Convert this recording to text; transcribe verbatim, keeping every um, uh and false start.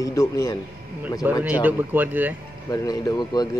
Hidup ni kan. Baru nak hidup berkeluarga eh. Baru nak hidup berkeluarga.